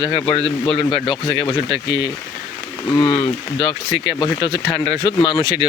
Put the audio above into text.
দেখার পরে বলবেন ভাই ডক্সিক্যাপ ওষুধটা কি? ডক্সিক্যাপ ওষুধটা হচ্ছে ঠান্ডার ওষুধ, মানুষের।